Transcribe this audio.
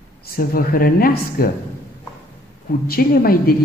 Să vă hrănească cu cele mai delicate.